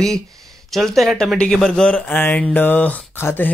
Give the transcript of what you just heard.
चलते हैं tummy tikki burger and खाते हैं।